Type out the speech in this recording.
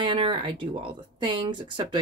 I do all the things, except I